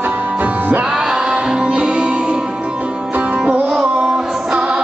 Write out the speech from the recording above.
'Cause I need more time.